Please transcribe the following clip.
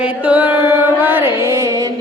સવિતુર્વરેણ્યં.